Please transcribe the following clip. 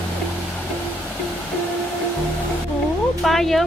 โอ้ปลาเยอะ